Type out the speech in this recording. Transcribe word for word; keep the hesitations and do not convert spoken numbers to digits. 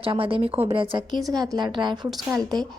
त्याच्यामध्ये मी खोबऱ्याचा किस घातला, ड्रायफ्रूट्स घालते.